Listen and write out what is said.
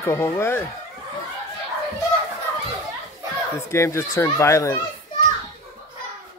What? This game just turned violent.